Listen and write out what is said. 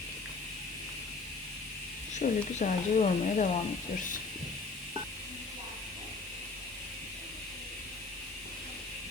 Şöyle güzelce yoğurmaya devam ediyoruz.